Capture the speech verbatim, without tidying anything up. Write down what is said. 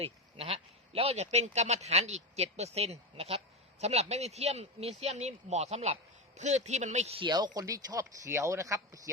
นะฮะแล้วก็จะเป็นกำมะถันอีก เจ็ดเปอร์เซ็นต์นะครับสำหรับแมกนีเซียมมีเซียมนี้เหมาะสำหรับพืชที่มันไม่เขียวคนที่ชอบเขียวนะครับเขียว